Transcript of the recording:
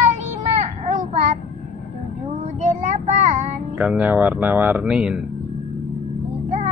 5, 4, 7, 8. Ikannya warna-warni ini. 3.